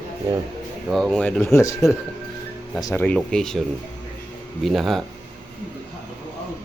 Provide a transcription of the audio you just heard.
Yan. Kawawa mga idol na sila. Nasa relocation. Binaha.